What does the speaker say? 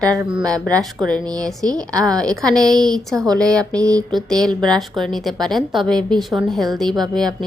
Brush করে নিয়েছি। এখানে ইচ্ছা হলে আপনি একটু তেল ব্রাশ করে নিতে পারেন, তবে ভীষণ হেলদিভাবে আপনি।